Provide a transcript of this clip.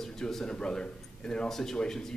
To us than a brother, and that in all situations.